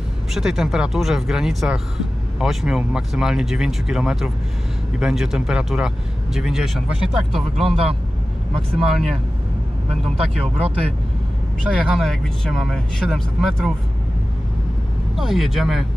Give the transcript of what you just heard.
Przy tej temperaturze w granicach 8, maksymalnie 9 km i będzie temperatura 90. Właśnie tak to wygląda. Maksymalnie będą takie obroty. Przejechane, jak widzicie, mamy 700 metrów. No i jedziemy.